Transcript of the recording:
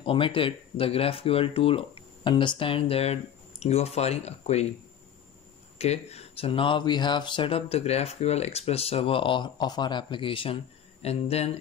Omit it, the GraphQL tool understand that you are firing a query. Okay, so now we have set up the GraphQL Express server of our application, and then